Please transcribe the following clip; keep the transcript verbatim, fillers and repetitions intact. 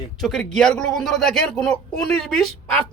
চোখের গিয়ারগুলো বন্ধুরা দেখেন, কোনো উনিশ বিশ।